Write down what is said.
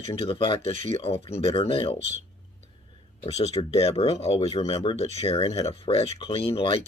To the fact that she often bit her nails. Her sister Deborah always remembered that Sharon had a fresh, clean, light